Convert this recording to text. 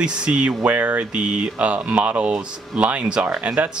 See where the model's lines are, and that's